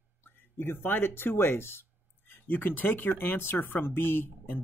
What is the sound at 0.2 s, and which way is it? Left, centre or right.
Speech, left.